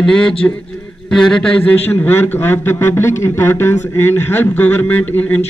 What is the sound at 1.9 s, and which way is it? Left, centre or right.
A man's voice, left.